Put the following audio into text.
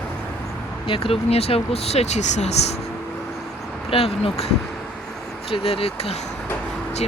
Jak również August III Sas, prawnuk Fryderyka.